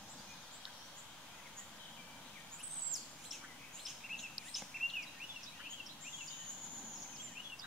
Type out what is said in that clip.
(no speech)